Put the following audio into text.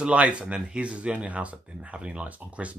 Lights, and then his is the only house that didn't have any lights on Christmas.